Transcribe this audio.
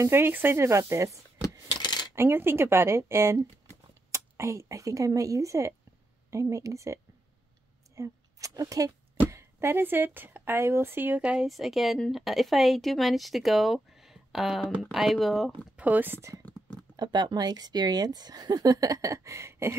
I'm very excited about this. I'm going to think about it, and I think I might use it. I might use it. Yeah. Okay. That is it. I will see you guys again. If I do manage to go, I will post about my experience.